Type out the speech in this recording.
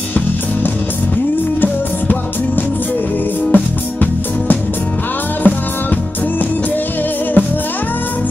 You just what to say. I found the jail.